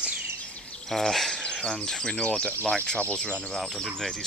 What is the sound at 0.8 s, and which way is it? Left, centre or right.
Speech, centre.